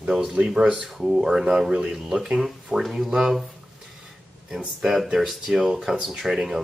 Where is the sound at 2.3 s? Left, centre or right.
Centre.